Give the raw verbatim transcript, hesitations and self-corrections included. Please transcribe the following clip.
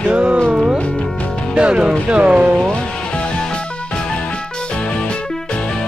No, no, no, no.